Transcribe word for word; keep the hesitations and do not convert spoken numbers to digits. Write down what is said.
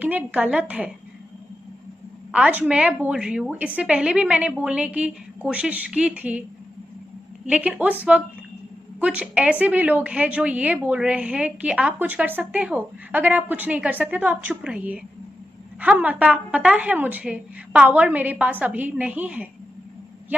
ये गलत है। आज मैं बोल रही हूँ, इससे पहले भी मैंने बोलने की कोशिश की थी, लेकिन उस वक्त कुछ ऐसे भी लोग हैं जो ये बोल रहे हैं कि आप कुछ कर सकते हो, अगर आप कुछ नहीं कर सकते तो आप चुप रहिए। हम पता, पता है मुझे पावर मेरे पास अभी नहीं है।